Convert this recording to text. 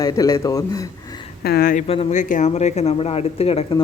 ആയിട്ടല്ലേ തോന്നുന്നത്. ഇപ്പം നമുക്ക് ക്യാമറയൊക്കെ നമ്മുടെ അടുത്ത് കിടക്കുന്ന.